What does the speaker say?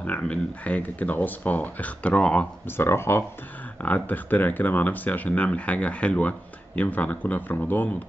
هنعمل حاجة كده، وصفة اختراعة بصراحة. قعدت اخترع كده مع نفسي عشان نعمل حاجة حلوة ينفع ناكلها في رمضان.